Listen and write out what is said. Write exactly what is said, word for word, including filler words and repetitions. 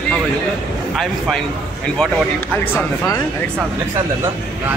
How are you? I'm fine. And what about you? Alexander. Fine. Alexander. Alexander, да?